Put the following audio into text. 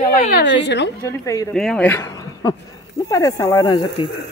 Laranja, não? De Oliveira. É. Não parece uma laranja aqui.